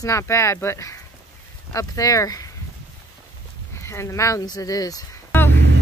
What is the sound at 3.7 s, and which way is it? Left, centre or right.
Speech, centre.